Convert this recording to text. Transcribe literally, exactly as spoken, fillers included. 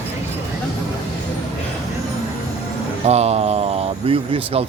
Aa, büyük risk aldı.